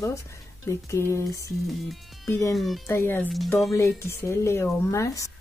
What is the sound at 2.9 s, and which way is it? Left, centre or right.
Speech, left.